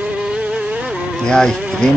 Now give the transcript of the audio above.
Ja, ich drehe